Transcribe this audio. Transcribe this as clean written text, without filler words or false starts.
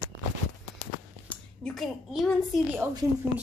You can even see the ocean from